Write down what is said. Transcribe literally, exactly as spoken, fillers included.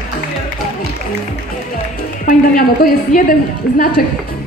Pani Damiano, to jest jeden znaczek.